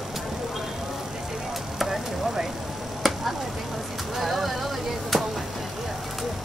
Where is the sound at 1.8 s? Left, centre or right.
Centre.